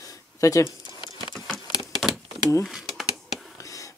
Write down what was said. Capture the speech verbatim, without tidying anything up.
Кстати,